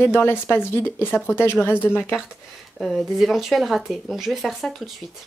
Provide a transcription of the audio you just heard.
Dans l'espace vide et ça protège le reste de ma carte des éventuels ratés. Donc je vais faire ça tout de suite.